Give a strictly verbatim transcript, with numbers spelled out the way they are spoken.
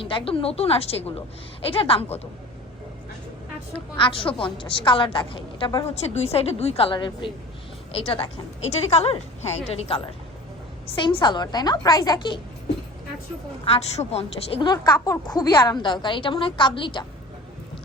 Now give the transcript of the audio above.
একদম নতুন আসছে এগুলো। এটার দাম কত? আটশো পঞ্চাশ। কালার দেখাই। এটা আবার হচ্ছে দুই সাইডে দুই কালারের প্রিন্ট। এটা দেখেন, এটারই কালার। হ্যাঁ, এটারই কালার, সেম সালোয়ার, তাই না? প্রাইস একই, আটশো পঞ্চাশ। এগুলোর কাপড় খুবই আরামদায়ক। আর এটা মনে হয় কাবলিটা।